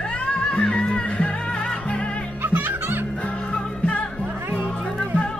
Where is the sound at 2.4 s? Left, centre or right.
Right.